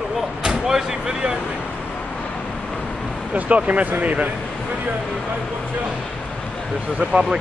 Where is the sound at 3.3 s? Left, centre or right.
Right.